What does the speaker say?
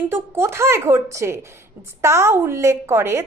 কিন্তু কোথায় ঘটছে তা উল্লেখ করে।